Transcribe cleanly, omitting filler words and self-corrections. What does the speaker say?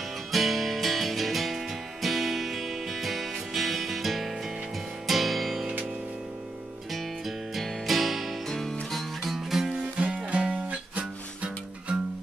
(no speech)